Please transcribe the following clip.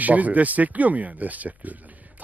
Eşiniz Bakıyor. destekliyor mu yani? Destekliyor canım.